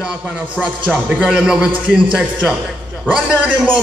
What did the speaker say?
Dark and a fracture. The girl them love with skin texture. Run the rhythm.